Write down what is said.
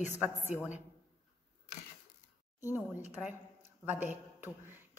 Soddisfazione. Inoltre va detto